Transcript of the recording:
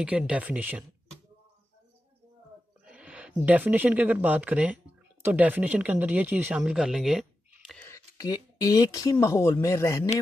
के डेफिनेशन की अगर बात करें तो डेफिनेशन के अंदर ये चीज़ शामिल कर लेंगे कि एक ही माहौल में रहने।